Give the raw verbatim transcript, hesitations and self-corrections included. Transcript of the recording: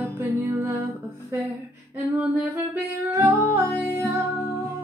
Up in your love affair, and we'll never be royal.